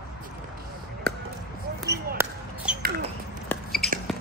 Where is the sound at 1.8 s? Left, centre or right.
Centre.